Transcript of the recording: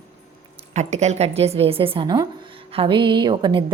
అరటికాయలు కట్ చేసి వేసేసాను. అవి ఒక నిద్ర.